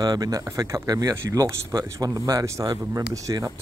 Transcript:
In that FA Cup game we actually lost, but it's one of the maddest I ever remember seeing up